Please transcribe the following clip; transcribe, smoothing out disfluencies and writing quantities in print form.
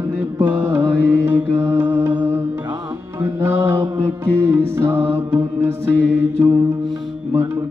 पाएगा। राम नाम के साबुन से जो मन।